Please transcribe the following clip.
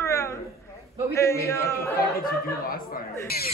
But we can make it. What the fuck did you do last time?